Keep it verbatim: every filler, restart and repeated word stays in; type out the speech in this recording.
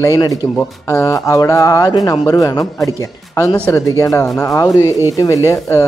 Line അടിക്കുമ്പോൾ അവിടെ ആ ഒരു നമ്പർ വേണം അടിക്കാൻ. അതൊന്ന് ശ്രദ്ധിക്കേണ്ടതാണ്. ആ ഒരു ഏറ്റവും വലിയ.